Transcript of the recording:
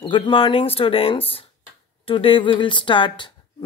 Good morning, students. Today we will start